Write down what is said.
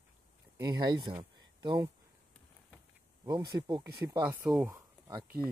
enraizando. Então, vamos supor que se passou aqui.